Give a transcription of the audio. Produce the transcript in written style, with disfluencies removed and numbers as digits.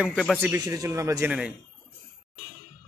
এবং পেপারসের বিষয়টি চলুন আমরা জেনে নেই।